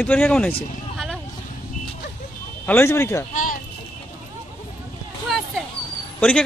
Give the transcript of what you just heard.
পরীক্ষা কেমন হয়েছে? ভালো হয়েছে। ভালো হয়েছে পরীক্ষা? হ্যাঁ। পরীক্ষা।